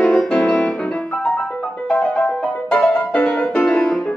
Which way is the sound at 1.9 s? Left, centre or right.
Left.